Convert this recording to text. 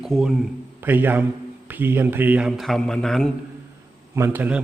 คุณพยายามเพียรพยายามทำมานั้น มันจะเริ่ม